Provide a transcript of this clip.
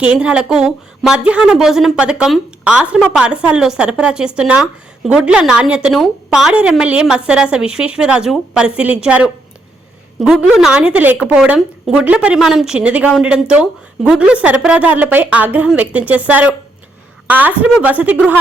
కేంద్రాలకు మధ్యాహ్న భోజనం పథకం ఆశ్రమ పాఠశాలలో సరఫరా చేస్తున్న గుడ్ల నాణ్యతను పాడేరు ఎమ్మెల్యే మత్స్యరాస విశ్వేశ్వరరాజు పరిశీలించారు. గుడ్లు నాణ్యత లేకపోవడం, గుడ్ల పరిమాణం చిన్నదిగా ఉండడంతో గుడ్లు సరఫరాదారులపై ఆగ్రహం వ్యక్తం చేశారు. ఆశ్రమ వసతి గృహాల